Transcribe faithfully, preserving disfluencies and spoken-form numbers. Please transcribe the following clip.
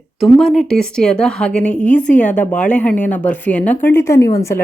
ತುಂಬಾ ಟೇಸ್ಟಿಯಾದ ಹಾಗೆಯೇ ಈಸಿಯಾದ ಬಾಳೆಹಣ್ಣಿನ ಬರ್ಫಿಯನ್ನು ಖಂಡಿತ ನೀವು ಒಂದ್ಸಲ.